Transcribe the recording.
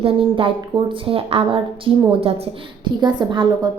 ইদানিং ডায়েট করছে, আবার জিমও যাচ্ছে, ঠিক আছে, ভালো কথা।